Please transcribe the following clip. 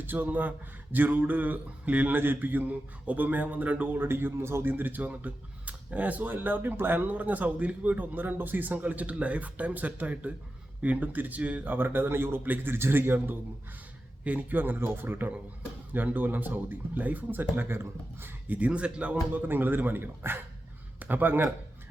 തിരിച്ചു വന്ന Giroud ലീലിനെ ജയിപ്പിക്കുന്നു, Aubameyang വന്ന് 2 ഗോൾ അടിക്കുന്നു സൗദിയും തിരിച്ചു വന്നിട്ട്. സോ എല്ലാവരുടെയും പ്ലാൻ എന്ന് പറഞ്ഞാൽ സൗദിയിലേക്ക് പോയിട്ട് 1-2 സീസൺ കളിച്ചിട്ട് ലൈഫ് ടൈം സെറ്റായിട്ട് വീണ്ടും തിരിച്ച് അവരുടെ തന്നെ യൂറോപ്പിലേക്ക് തിരിച്ചു വരികയാണെന്ന് തോന്നുന്നു. എനിക്കും അങ്ങനെ ഒരു ഓഫർ കിട്ടണം. 2 കൊല്ലം സൗദി ലൈഫും സെറ്റിലാക്കായിരുന്നു. ഇതിൽ നിന്ന് സെറ്റിലാവുമെന്നുള്ളതൊക്കെ നിങ്ങൾ തീരുമാനിക്കണം. അപ്പം അങ്ങനെ.